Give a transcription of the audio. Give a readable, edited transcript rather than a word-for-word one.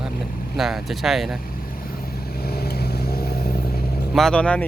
ครับเนี่ยน่าจะใช่นะ มาตอนนั้นนี่